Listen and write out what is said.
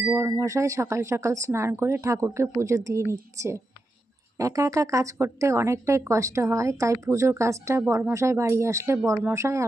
বরমশাই সকাল সকাল স্নান করে ঠাকুরকে পুজো দিয়ে নিচ্ছে। একা একা কাজ করতে অনেকটাই কষ্ট হয়, তাই পুজোর কাজটা বরমশাই বাড়ি আসলে বরমশাই।